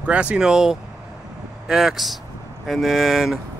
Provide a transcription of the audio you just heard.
Grassy Knoll, X, and then